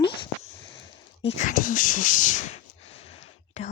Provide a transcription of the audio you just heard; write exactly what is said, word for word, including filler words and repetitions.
এখানেই শেষ। এটা।